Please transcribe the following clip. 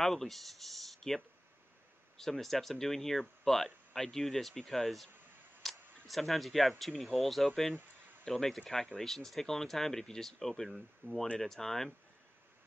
Probably skip some of the steps I'm doing here, but I do this because sometimes if you have too many holes open, it'll make the calculations take a long time, but if you just open one at a time,